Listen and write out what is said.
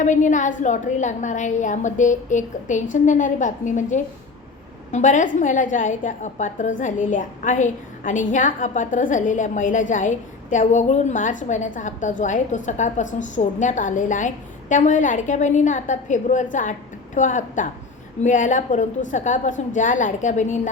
बहिणींना आज लॉटरी लागणार आहे. यामध्ये एक टेन्शन देणारी बातमी म्हणजे बऱ्याच महिला ज्या आहेत त्या अपात्र झालेल्या आहे आणि ह्या अपात्र झालेल्या महिला ज्या आहे त्या वगळून मार्च महिन्याचा हप्ता जो आहे तो सकाळपासून सोडण्यात आलेला आहे. त्यामुळे लाडक्या बहिणींना आता फेब्रुवारीचा 8वा हप्ता मिळाला, परंतु सकाळपासून ज्या लाडक्या बहिणींना.